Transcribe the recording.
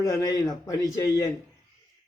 పని చెయ్యని.